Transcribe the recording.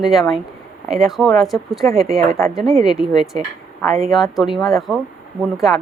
জামাই। এই দেখো ওরা হচ্ছে ফুচকা খেতে যাবে, তার জন্যই রেডি হয়েছে। আর এদিকে আমার তরিমা দেখো বুনুকে।